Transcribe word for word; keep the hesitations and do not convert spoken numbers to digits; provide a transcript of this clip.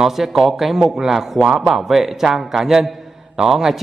Nó sẽ có cái mục là khóa bảo vệ trang cá nhân. Đó, ngay.